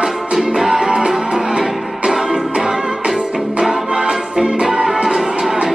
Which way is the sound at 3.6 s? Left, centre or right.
Right.